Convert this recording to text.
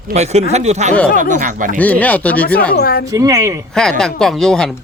ไปขึ้นขั้นอยู่ท้าย เออ ต่างหากบัดนี้ นี่แมวตัวดีพี่น้อง สิงไงนี่ ข้าตั้งกล้องอยู่หัน